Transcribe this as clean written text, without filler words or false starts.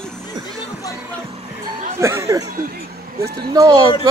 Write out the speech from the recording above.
It's the Norm,